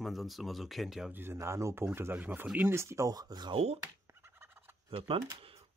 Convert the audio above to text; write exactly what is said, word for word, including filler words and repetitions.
Man sonst immer so kennt, ja, diese Nanopunkte, sag ich mal. Von innen ist die auch rau, hört man.